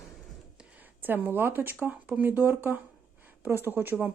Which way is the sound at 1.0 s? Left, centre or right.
Right.